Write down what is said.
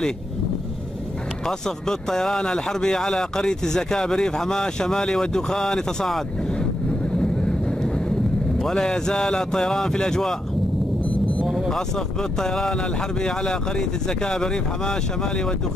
قصف بالطيران الحربي على قرية الزكاة بريف حماة الشمالي والدخان يتصاعد، ولا يزال الطيران في الأجواء. قصف بالطيران الحربي على قرية الزكاة بريف حماة الشمالي والدخان.